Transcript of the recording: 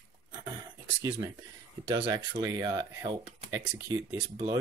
Excuse me. It does actually help execute this blow.